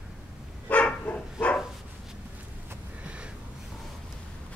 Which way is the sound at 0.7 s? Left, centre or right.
Centre.